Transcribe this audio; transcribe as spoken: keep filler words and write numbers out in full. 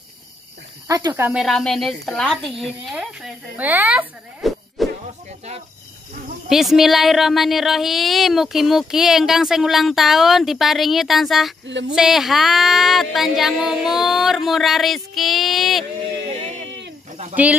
Aduh, kameramene telat iki. Wes. Bismillahirrahmanirrahim. Mugi-mugi ingkang sing ulang tahun diparingi tansah sehat, panjang umur, murah rezeki. Di.